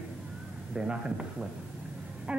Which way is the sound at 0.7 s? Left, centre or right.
Right.